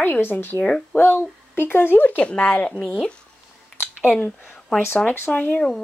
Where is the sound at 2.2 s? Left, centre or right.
Left.